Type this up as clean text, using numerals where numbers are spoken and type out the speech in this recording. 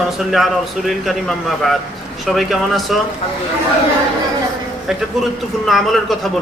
সাল্লি আলা রাসূলিল কারীম, আম্মা বাদ। সবাই কেমন আছো? একটা গুরুত্বপূর্ণ আমলের কথা।